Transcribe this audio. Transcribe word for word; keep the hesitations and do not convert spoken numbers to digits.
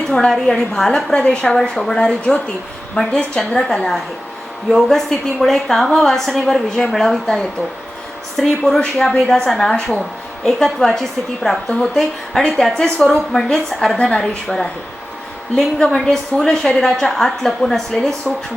होणारी आणि भालप्रदेशावर शोभणारी ज्योती म्हणजेच चंद्रकला आहे. योगस्थितीमुळे कामवासनेवर विजय मिळविता येतो. स्त्री पुरुष या भेदाचा नाश होऊन एकत्वाची स्थिती प्राप्त होते आणि त्याचे स्वरूप म्हणजेच अर्धनारीश्वर आहे. लिंग म्हणजे स्थूल शरीराच्या आत लपून असलेले सूक्ष्म.